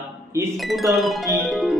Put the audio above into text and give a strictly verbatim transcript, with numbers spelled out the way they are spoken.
স্ফুটন কি?